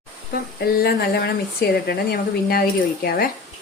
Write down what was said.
അപ്പം എല്ലാം നല്ലവണ്ണം മിക്സ് ചെയ്തിട്ടുണ്ട്. ഇനി നമുക്ക് വിനാഗിരി ഒഴിക്കാവേ.